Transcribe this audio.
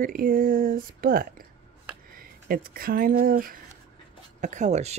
It is, but it's kind of a color shift.